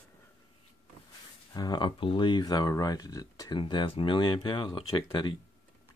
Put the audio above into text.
I believe they were rated at 10,000 milliamp hours. I'll check that.